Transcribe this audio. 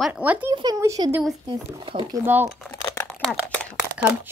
What do you think we should do with this Pokeball?